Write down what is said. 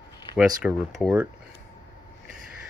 Wesker Report.